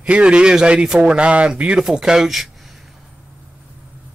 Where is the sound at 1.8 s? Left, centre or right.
Centre.